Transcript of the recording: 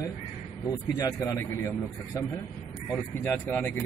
तो उसकी जांच कराने के लिए हम लोग सक्षम हैं और उसकी जांच कराने के लिए।